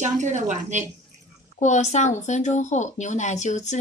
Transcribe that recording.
姜汁的碗内。过3、5分钟后，牛奶就自。